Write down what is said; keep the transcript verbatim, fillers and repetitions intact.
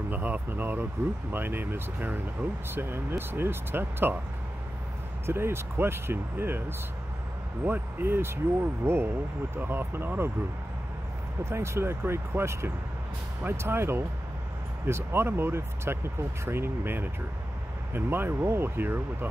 From the Hoffman Auto Group, my name is Aaron Oates, and this is Tech Talk. Today's question is, what is your role with the Hoffman Auto Group? Well, thanks for that great question. My title is Automotive Technical Training Manager, and my role here with the